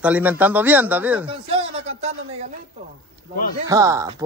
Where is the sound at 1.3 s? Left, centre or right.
Centre.